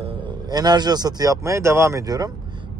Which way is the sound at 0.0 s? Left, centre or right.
Centre.